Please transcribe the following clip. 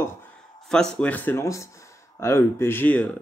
Face au RC Lens. Alors le PSG.